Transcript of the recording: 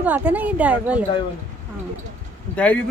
बात है ना, ये डायबल है। हाँ। डाई भी।